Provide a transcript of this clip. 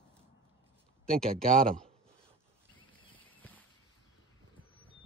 Think I got him.